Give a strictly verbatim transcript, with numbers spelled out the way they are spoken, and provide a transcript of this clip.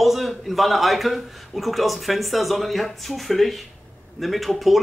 Hause in Wanne-Eickel und guckt aus dem Fenster, sondern ihr habt zufällig eine Metropole.